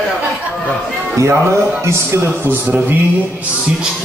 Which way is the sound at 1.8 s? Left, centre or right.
Right.